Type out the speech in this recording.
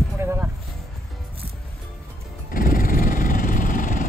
これだな。